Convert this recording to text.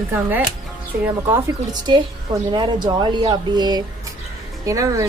இருக்காங்க. சரி, நம்ம காஃபி குடிச்சிட்டே கொஞ்ச நேரம் ஜாலியாக அப்படியே, ஏன்னா.